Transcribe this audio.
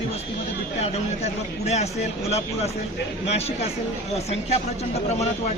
वस्तीमध्ये बिबट्या आढळून येत आहेत. मग पुणे असेल, कोल्हापूर असेल, नाशिक असेल, संख्या प्रचंड प्रमाणात वाढ.